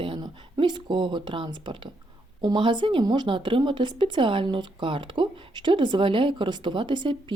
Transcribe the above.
Міського транспорту. У магазині можна отримати спеціальну картку, що дозволяє користуватися.